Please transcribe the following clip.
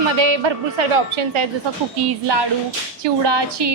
मध्ये भरपूर सर्व ऑप्शन्स आहेत, जसं कुकीज, लाडू, चिवडा,